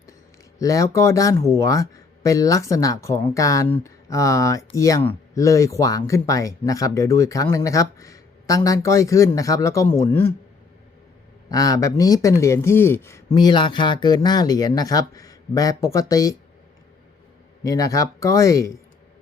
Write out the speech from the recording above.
แล้วก็ด้านหัวเป็นลักษณะของการ เอียงเลยขวางขึ้นไปนะครับ เดี๋ยวดูอีกครั้งหนึ่งนะครับ ตั้งด้านก้อยขึ้นนะครับ แล้วก็หมุน แบบนี้เป็นเหรียญที่มีราคาเกินหน้าเหรียญนะครับ แบบปกติ นี่นะครับก้อย